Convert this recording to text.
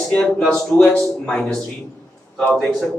Square plus 2x minus 3। तो आप देख सकते।